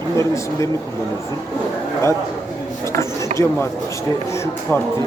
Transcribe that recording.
Bunların isimlerini kullanıyorsun. Ya işte şu cemaat, işte şu parti.